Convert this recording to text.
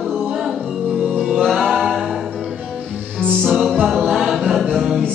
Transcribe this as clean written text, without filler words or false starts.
Lua, lua, sou palavra.